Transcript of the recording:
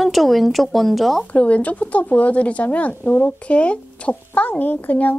오른쪽 왼쪽 먼저, 그리고 왼쪽부터 보여드리자면 이렇게 적당히 그냥